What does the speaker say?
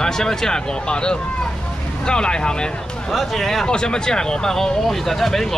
来，啥物食来500的？够内行的。我一个啊。我啥物食来500块？我是在这买。